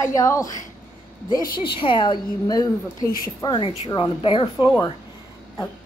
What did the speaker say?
Y'all, this is how you move a piece of furniture on a bare floor.